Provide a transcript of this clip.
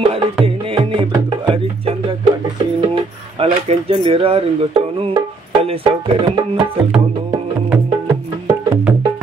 మారితేనే నీ బ్రతుకు హరిశ్చంద్ర కాకిసీను. అలకించండి రా రింగుటోను, భలే సౌకర్యమున్న సెల్ ఫోను.